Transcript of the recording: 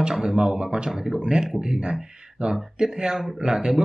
Trọng về màu mà quan trọng về cái độ nét của cái hình này. Rồi tiếp theo là cái bước.